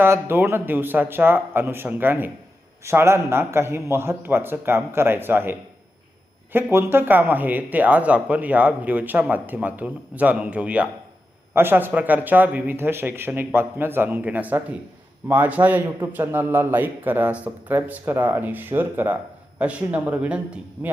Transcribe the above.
2 दिवसाच्या अनुषंगाने शाळांना काही महत्त्वाचं काम करायचं आहे. हे कोणतं काम आहे ते आज आपण या व्हिडिओच्या माध्यमातून जाणून घेऊया. अशाच प्रकारच्या विविध शैक्षणिक बातम्या जाणून घेण्यासाठी माझ्या या यूट्यूब चॅनलला लाईक करा, सबस्क्राईब्स करा आणि शेअर करा अशी नम्र विनंती मी.